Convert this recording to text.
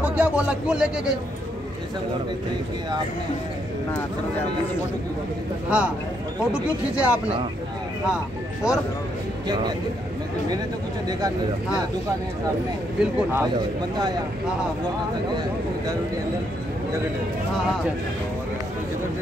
को क्या बोला, क्यों लेके गई? ऐसा बोल रहे थे कि आपने फोटो क्यों? हाँ, फोटो क्यों खींचे आपने? हाँ, और क्या क्या देखा? मैंने तो कुछ देखा नहीं। हाँ। दुकान है सामने। बिल्कुल। हाँ। एक बंदा आया। हाँ। बोल रहा था कि दारू के अंदर झगड़े। हाँ। और झगड़े।